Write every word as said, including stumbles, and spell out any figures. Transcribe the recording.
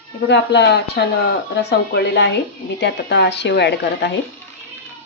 हे बघा, आपला छान रसा उकळलेला आहे. मी त्यात आता शेव ॲड करत आहे.